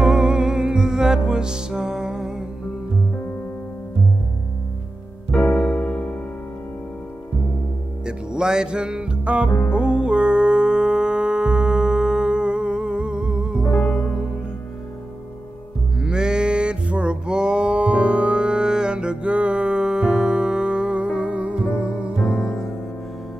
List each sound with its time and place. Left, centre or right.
0.0 s music: centre
5.3 s music: left
8.0 s music: centre
9.5 s music: left
9.8 s music: centre
16.0 s livestock: centre